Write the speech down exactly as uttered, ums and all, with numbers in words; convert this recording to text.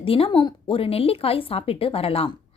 தினமும் ஒரு நெல்லிக்காய் சாப்பிட்டு வரலாம்.